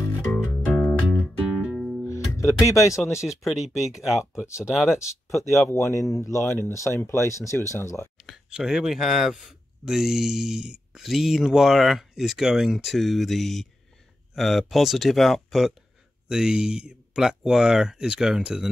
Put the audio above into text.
So the P bass on this is pretty big output. So now let's put the other one in line in the same place and see what it sounds like. So here we have the green wire is going to the positive output. The black wire is going to the